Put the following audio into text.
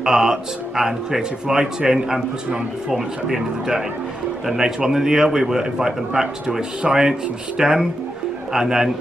art and creative writing and putting on a performance at the end of the day. Then later on in the year we will invite them back to do a science and STEM, and then